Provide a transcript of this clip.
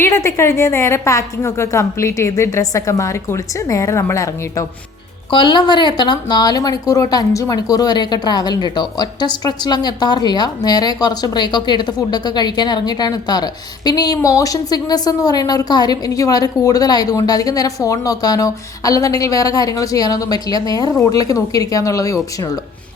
വീടെത്തിക്കഴിഞ്ഞ് നേരെ പാക്കിംഗ് ഒക്കെ കംപ്ലീറ്റ് ചെയ്ത് ഡ്രസ്സൊക്കെ മാറി കുളിച്ച് നേരെ നമ്മൾ ഇറങ്ങിട്ടോ. കൊല്ലം വരെ എത്തണം. 4 മണിക്കൂർ തൊട്ട് 5 മണിക്കൂർ വരെയൊക്കെ ട്രാവൽ ഉണ്ട് കേട്ടോ. ഒറ്റ സ്ട്രെച്ചിൽ അങ്ങ് എത്താറില്ല. നേരെ കുറച്ച് ബ്രേക്കൊക്കെ എടുത്ത് ഫുഡൊക്കെ കഴിക്കാൻ ഇറങ്ങിയിട്ടാണ് എത്താറ്. പിന്നെ ഈ മോഷൻ സിക്നസ് എന്ന് പറയുന്ന ഒരു കാര്യം എനിക്ക് വളരെ കൂടുതലായതുകൊണ്ട് അധികം നേരം ഫോൺ നോക്കാനോ അല്ലെന്നുണ്ടെങ്കിൽ വേറെ കാര്യങ്ങൾ ചെയ്യാനോ ഒന്നും പറ്റില്ല. നേരെ റോഡിലേക്ക് നോക്കിയിരിക്കുക എന്നുള്ളതേ ഓപ്ഷനുള്ളൂ.